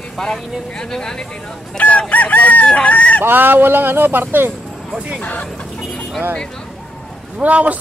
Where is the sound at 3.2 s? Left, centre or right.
Right.